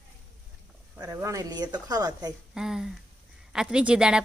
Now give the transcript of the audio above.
અરે વણી લઈએ તો ખાવા થાય. હા, આ ત્રીજી દાણા.